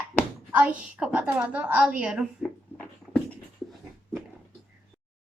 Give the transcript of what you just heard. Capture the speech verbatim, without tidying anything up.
Ay, kapatamadım. Alıyorum.